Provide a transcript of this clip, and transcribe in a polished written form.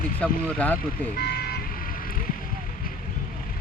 दीक्षाभूमीवर राहत होते.